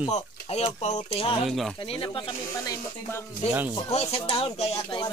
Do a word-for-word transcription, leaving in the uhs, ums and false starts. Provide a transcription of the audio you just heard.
Po, ayaw pauti ha. Ayun nga. Kanina pa kami panay mukbang. Yan. Pakuha sa dahon kay ato.